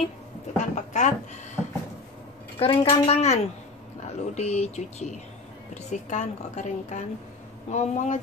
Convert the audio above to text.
Itu kan pekat. Keringkan tangan, lalu dicuci, bersihkan, kok keringkan. Ngomong.